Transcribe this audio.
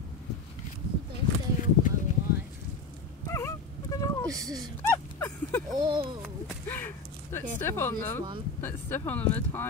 It's the best day of my life. Oh. Don't step on them. Don't step on them, they're tiny.